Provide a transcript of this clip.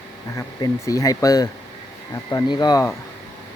นะครับ เป็นสี Hyper นะครับตอนนี้ก็